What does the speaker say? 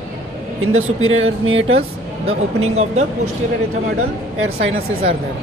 In the superior meatus, the opening of the posterior ethmoidal air sinuses are there.